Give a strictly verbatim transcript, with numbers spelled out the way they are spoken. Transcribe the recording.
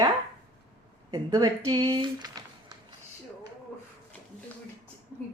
എന്ത് പറ്റി? കണ്ടുപിടിച്ച്.